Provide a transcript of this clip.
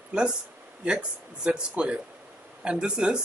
plus xz square, and this is